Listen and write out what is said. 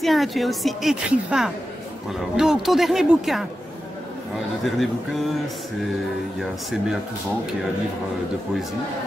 Tu es aussi écrivain. Voilà, oui. Donc, ton dernier bouquin. Le dernier bouquin, c'est il y a S'aimer à tout vent, qui est un livre de poésie.